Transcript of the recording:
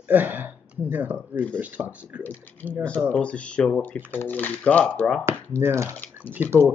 No, reverse Toxicroak. No. You're supposed to show what people what you got, bruh. No. People.